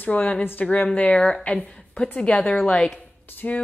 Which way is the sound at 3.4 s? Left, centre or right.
Left.